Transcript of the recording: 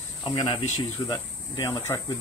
I'm going to have issues with that down the track with